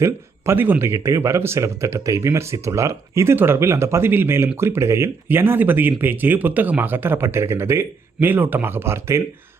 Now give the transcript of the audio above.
பதிவொன்றிட்டு வரவு செலவு திட்டத்தை விமர்சித்துள்ளார். இது தொடர்பில் அந்த பதிவில் மேலும் குறிப்பிடுகையில், ஜனாதிபதியின் பேச்சு புத்தகமாக தரப்பட்டிருக்கின்றது. மேலோட்டமாக பார்த்தேன்.